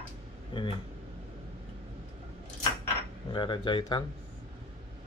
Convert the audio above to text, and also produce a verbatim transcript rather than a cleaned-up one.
Ini nggak ada jahitan.